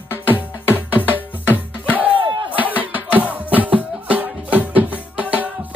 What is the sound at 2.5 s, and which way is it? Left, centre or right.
Music, right.